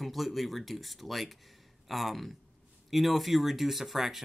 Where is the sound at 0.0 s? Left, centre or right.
Centre.